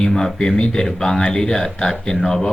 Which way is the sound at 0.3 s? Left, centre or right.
Centre.